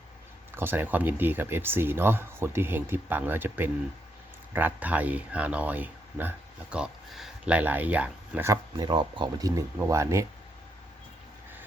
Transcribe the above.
ขอแสดงความยินดีกับ FC เนาะคนที่เฮงที่ปังแล้วจะเป็น รัฐไทยฮานอยนะแล้วก็ หลาย ๆ อย่างนะครับ ในรอบของวันที่ 1 เมื่อวานนี้